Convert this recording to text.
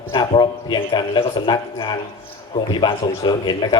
หน้าพร้อมเพรียงกัน แล้วก็สำนักงานโรงพยาบาลส่งเสริมเห็นไหมครับ